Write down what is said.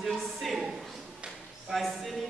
Still sit by sitting.